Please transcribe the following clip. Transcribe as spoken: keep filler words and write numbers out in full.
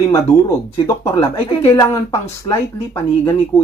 Madurog si Doctor Love ay kailangan pang slightly panigan ni Kuya.